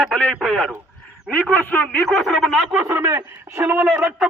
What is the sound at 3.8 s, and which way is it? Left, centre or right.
Speech, centre.